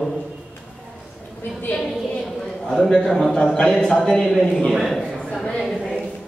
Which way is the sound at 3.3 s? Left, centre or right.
Centre.